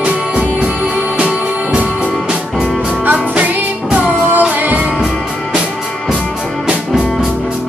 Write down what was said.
I'm free falling.